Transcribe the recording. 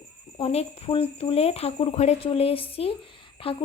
অনেক ফুল তুলে ঠাকুর ঘরে চলে এসেছি। ঠাকুর।